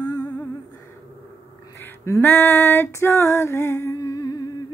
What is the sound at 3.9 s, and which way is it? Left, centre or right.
Humming, left.